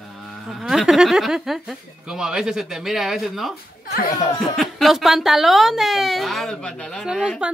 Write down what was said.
Ah. Como a veces se te mira, a veces no. Los pantalones. Ah, los pantalones. Son los